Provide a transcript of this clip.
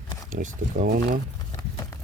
Ось така вона.